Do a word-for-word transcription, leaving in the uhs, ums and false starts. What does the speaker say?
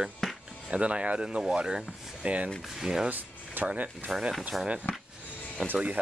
And then I add in the water and, you know, just turn it and turn it and turn it until you have.